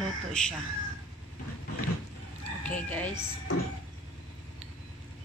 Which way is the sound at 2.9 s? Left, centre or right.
Centre.